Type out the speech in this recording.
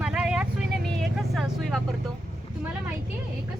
मला याच सुईने, मी एकच सुई वापरतो. तुम्हाला माहिती आहे, एकच.